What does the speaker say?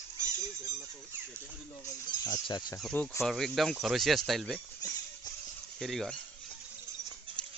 আচ্ছা, ঘৰ একদম ঘৰচীয়া ষ্টাইল বে, খেৰী ঘৰ।